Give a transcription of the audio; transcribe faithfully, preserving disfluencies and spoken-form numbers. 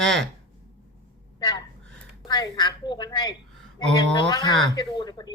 จ้ะ ให้หาคู่กันให้ อ๋อค่ะ จะดูเดี๋ยวพอดี